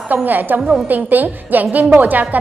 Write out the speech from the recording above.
Công nghệ chống rung tiên tiến, dạng gimbal cho.